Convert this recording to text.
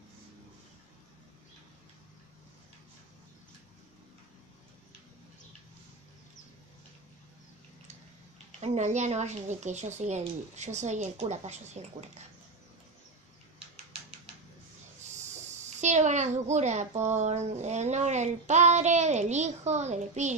Bueno, aldeano, váyase que yo soy el cura acá, yo soy el cura acá. Sirvan a su cura por el nombre del Padre, del Hijo, del Espíritu.